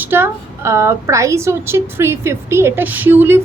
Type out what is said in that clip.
Price হচ্ছে 350। এটা শিউলি।